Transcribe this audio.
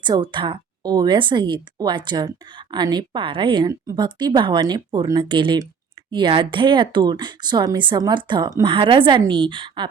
चौथा ओव्यासहित वाचन आणि पारायण भक्तिभावाने पूर्ण केले. या अध्यायातून स्वामी समर्थ महाराजांनी.